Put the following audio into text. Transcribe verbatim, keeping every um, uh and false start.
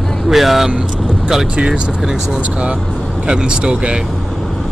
We um got accused of hitting someone's car. Kevin's still gay.